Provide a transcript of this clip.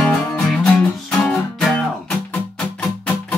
No way to slow down.